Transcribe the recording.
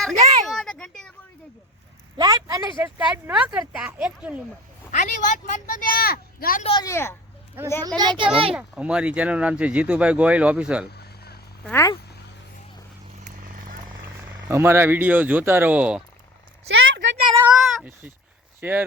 નહીં. ઘંટી દબાવી દેજો. લાઈક અને સબસ્ક્રાઇબ ન કરતા એકચ્યુઅલીમાં. આની વાત માનતો ને ગાંડો છે. તમે સમજાય કે નહીં? અમારી ચેનલનું નામ છે જીતુભાઈ ગોહિલ ઓફિશિયલ. હા. અમારા વિડીયો જોતા રહો. શેર કરતા રહો. શેર.